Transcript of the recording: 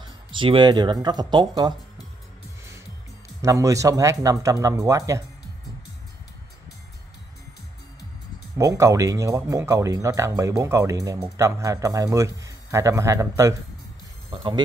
JB đều đánh rất là tốt các bác. 50 60H 550W nha. 4 cầu điện nha các bác, 4 cầu điện, nó trang bị 4 cầu điện này, 100, 220, 200, 240. Mà không biết.